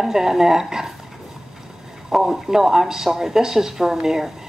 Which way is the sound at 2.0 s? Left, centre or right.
Centre.